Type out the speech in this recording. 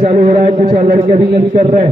चालू हो रहा है, कुछ लड़के भी नहीं कर रहे हैं।